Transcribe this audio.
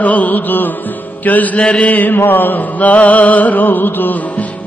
Oldu, gözlerim ağlar oldu.